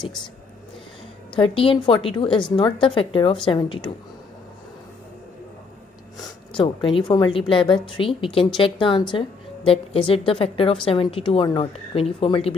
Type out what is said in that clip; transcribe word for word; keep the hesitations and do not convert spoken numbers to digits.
Six. thirty and forty-two is not the factor of seventy-two. So twenty-four multiplied by three, we can check the answer that is it the factor of seventy-two or not. twenty-four multiplied